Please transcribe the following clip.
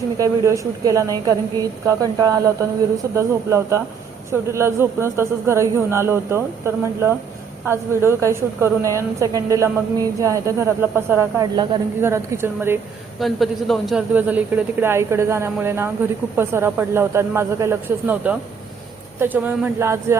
मी काही video shoot केला नाही, कारण की इतका कंटाळा आला होता आणि विरूसुद्धा झोपला होता. शेवटीला झोपूनच तसंच घरात घेऊन आलो होतो. तर म्हटलं आज व्हिडिओ काही शूट करू नये. आणि सेकंड डेला मग मी जे आहे ते घरातला पसारा काढला, कारण की घरात किचनमध्ये गणपतीचे 2-4 दिवस झाले इकडे तिकडे आईकडे जाण्यामुळे ना घरी खूप पसारा पडला होता आणि माझं काही लक्षच नव्हतं. त्याच्यामुळे म्हटलं आज जे.